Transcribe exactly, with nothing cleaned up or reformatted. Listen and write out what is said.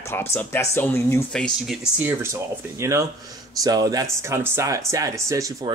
Pops up. That's the only new face you get to see every so often, you know? So that's kind of sad, sad, especially for